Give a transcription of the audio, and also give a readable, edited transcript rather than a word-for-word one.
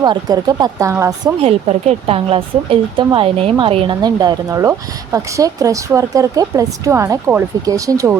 വർക്കർക്ക് 10ാം ക്ലാസ്സും ഹെൽപ്പർക്ക് 8ാം ക്ലാസ്സും എഴുത്തും വായനയും അറിയണമെന്നുണ്ടായിരുന്നുള്ളൂ. പക്ഷേ ക്രഷ് വർക്കർക്ക് +2 ആണ് ക്വാളിഫിക്കേഷൻ.